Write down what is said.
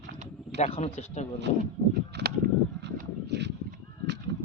দেখানোর চেষ্টা করব।